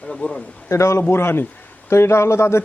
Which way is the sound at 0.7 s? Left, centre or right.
Left.